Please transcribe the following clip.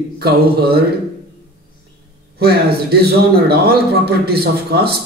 Cowherd who has dishonored all properties of caste.